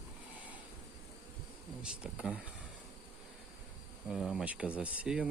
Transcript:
Ось така рамочка засіяна.